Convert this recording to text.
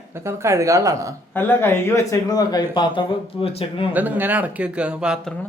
ഇതൊക്കെ കഴുകാനുള്ളതാണോ? അല്ല, കൈക്ക് വെച്ചേക്കണ, കൈ പാത്രം വെച്ചേക്കണ. ഇതൊന്നും ഇങ്ങനെ അടക്കി വെക്കുക പാത്രങ്ങൾ.